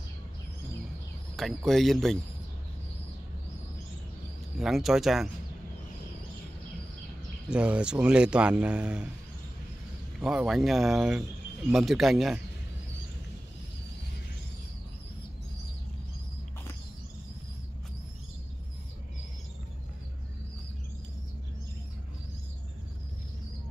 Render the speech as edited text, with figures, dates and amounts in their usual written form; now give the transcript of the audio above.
Cảnh quê yên bình, nắng chói chang. Giờ xuống Lê Toàn gọi bánh mâm tiết canh nhá.